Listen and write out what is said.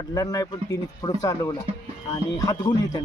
वडिलांना पण तिने पुढं चालवला आणि हातगुण त्यांना.